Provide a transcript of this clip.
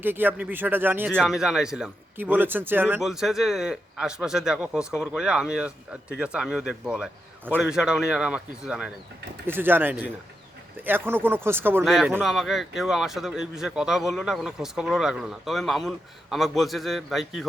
কি আপনি বিষয়টা জানিয়েছেন? জি, আমি জানাইছিলাম। কি বলেছেন চেয়ারম্যান? উনি বলছে যে আশপাশে দেখো, খোঁজ খবর করে, আমি ঠিক আছে আমিও দেখবো বলে। পরে বিষয়টা উনি আর আমাকে কিছু জানায় নাই। কিছু জানায়নি? জি না। তো এখনো কোনো খোঁজ খবর মেলেনি? না, এখনো আমাকে কেউ আমার সাথে এই বিষয়ে কথা বললো না, কোনো খোঁজ খবরও রাখলো না। তবে মামুন আমাকে বলছে যে ভাই কি।